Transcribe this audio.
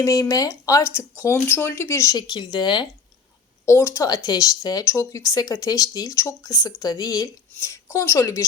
Yemeğime artık kontrollü bir şekilde orta ateşte, çok yüksek ateş değil, çok kısık da değil, kontrollü bir